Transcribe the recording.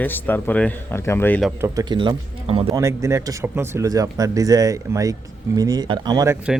তারপরে আর কি আমরা এই ল্যাপটপটা কিনলাম। আমাদের অনেক দিনে একটা স্বপ্ন ছিল যে আপনার DJI mic mini, আর আমার এক ফ্রেন্ড।